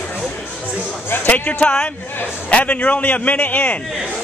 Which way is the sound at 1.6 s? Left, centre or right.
Centre.